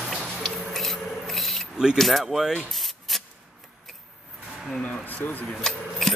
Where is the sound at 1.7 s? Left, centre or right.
Centre.